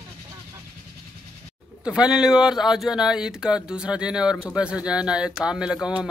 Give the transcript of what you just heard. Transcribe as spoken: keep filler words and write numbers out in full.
तो finally viewers आज जो है ना ईद का दूसरा दिन है और सुबह से जो है ना एक काम में लगा हुआ।